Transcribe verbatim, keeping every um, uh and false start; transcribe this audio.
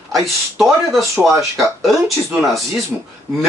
A história da suástica antes do nazismo não